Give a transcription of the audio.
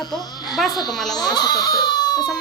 तो बास होतो मला, मग असं करतो तसं.